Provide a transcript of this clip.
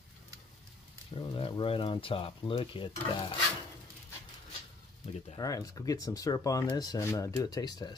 Throw that right on top. Look at that. Look at that. All right, let's go get some syrup on this and do a taste test.